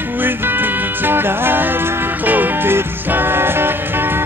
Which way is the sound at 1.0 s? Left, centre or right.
Right.